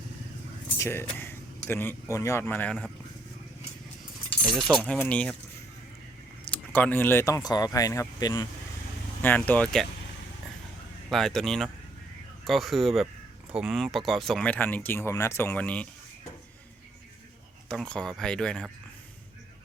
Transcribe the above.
โอเค ตัวนี้โอนยอดมาแล้วนะครับ เดี๋ยวจะส่งให้วันนี้ครับ ก่อนอื่นเลยต้องขออภัยนะครับ เป็นงานตัวแกะลายตัวนี้เนาะ ก็คือแบบผมประกอบส่งไม่ทันจริงๆ ผมนัดส่งวันนี้ ต้องขออภัยด้วยนะครับ